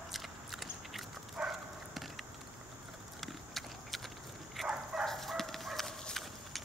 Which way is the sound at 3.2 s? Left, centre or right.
Centre.